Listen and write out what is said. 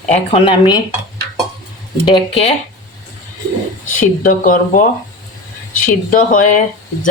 এখন আমি ডেকে সিদ্ধ করব। সিদ্ধ হয়ে।